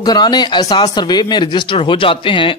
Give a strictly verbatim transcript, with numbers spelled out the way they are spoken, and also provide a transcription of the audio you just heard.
घराने एहसास सर्वे में रजिस्टर हो जाते हैं।